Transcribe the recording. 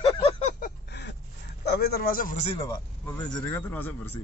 Tapi termasuk bersih loh, Pak. Mobil jenengan termasuk bersih.